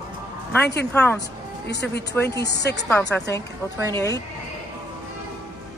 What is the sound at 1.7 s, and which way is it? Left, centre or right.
A woman's voice, left.